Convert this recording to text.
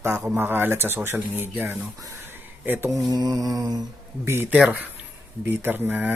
Kumakalat sa social media, no. Etong beater na.